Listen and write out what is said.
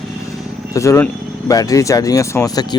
তো চলুন, ব্যাটারি চার্জিংয়ের সমস্যা কী।